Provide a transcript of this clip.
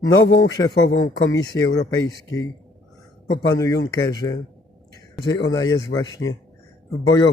Nową szefową Komisji Europejskiej po panu Junckerze. Tutaj ona jest właśnie w bojowym.